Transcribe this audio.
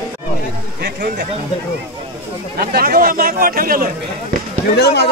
मागवा ठेवलेलं.